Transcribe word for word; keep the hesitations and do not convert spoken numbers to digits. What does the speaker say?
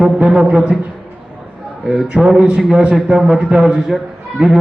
Çok demokratik, e, Çorlu için gerçekten vakit harcayacak bir